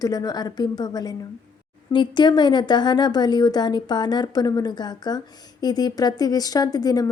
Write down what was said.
అర్పింపవలెను. నిత్యమైన దహన బలియు దాని పానార్పణమును గాక. ఇది ప్రతి విశ్రాంతి దినము.